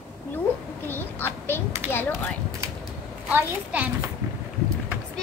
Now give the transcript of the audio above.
Blue, green और pink, yellow, orange. और ये स्टैम्प्स।